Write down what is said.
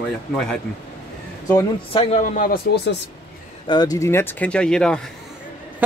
Neuheiten. So, nun zeigen wir aber mal, was los ist. Die Dinette kennt ja jeder.